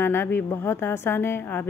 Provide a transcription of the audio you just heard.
बनाना भी बहुत आसान है। आप।